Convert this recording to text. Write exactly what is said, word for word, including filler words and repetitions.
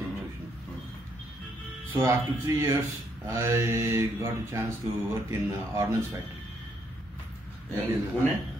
Institution. So after three years, I got a chance to work in uh, ordnance factory. In Pune?